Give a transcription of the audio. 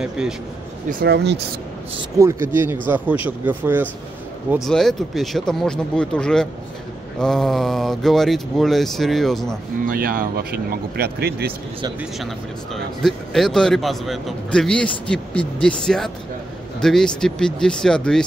Печь. И сравнить, сколько денег захочет ГФС вот за эту печь, это можно будет уже говорить более серьезно. Но я вообще не могу приоткрыть, 250 тысяч она будет стоить. Это вот базовая топка. 250, 250,